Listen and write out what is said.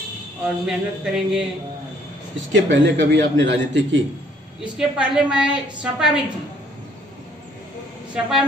और मेहनत करेंगे। इसके पहले कभी आपने राजनीति की? इसके पहले मैं सपा में थी। सपा।